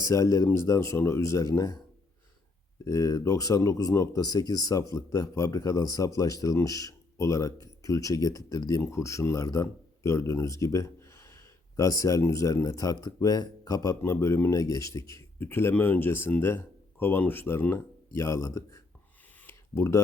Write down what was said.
Gaz sonra üzerine 99.8 saflıkta fabrikadan saflaştırılmış olarak külçe getirttirdiğim kurşunlardan gördüğünüz gibi gaz üzerine taktık ve kapatma bölümüne geçtik. Ütüleme öncesinde kovan uçlarını yağladık. Burada